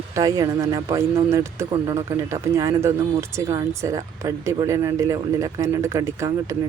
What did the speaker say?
മിഠായിയാണെന്ന് തന്നെ. അപ്പോൾ അതിന്നൊന്ന് എടുത്ത് കൊണ്ടുപോകണമൊക്കെ കേട്ടോ. അപ്പോൾ ഞാനിതൊന്ന് മുറിച്ച് കാണിച്ചു തരാം. അപ്പോൾ അടിപൊളിയാണ് കണ്ടില്ലേ, ഉള്ളിലൊക്കെ എന്നോട് കടിക്കാൻ കിട്ടുന്നുണ്ട്.